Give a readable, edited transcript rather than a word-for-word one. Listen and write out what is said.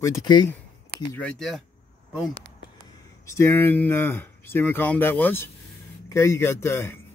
With the key, key's right there. Boom. Steering column that was. Okay, you got the